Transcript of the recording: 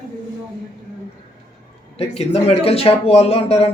అంటే కింద medical shop వాళ్ళు అంటారు.